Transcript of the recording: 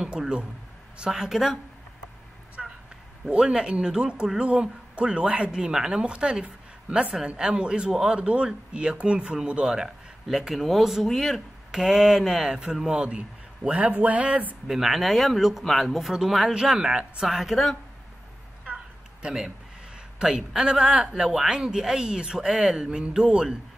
كلهم، صح كده؟ صح. وقلنا ان دول كلهم كل واحد ليه معنى مختلف. مثلا am و is و are دول يكون في المضارع، لكن was were كان في الماضي، و have و has بمعنى يملك مع المفرد ومع الجمع، صح كده؟ صح. تمام. طيب أنا بقى لو عندي اي سؤال من دول.